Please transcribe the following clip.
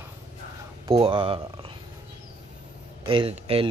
ពួក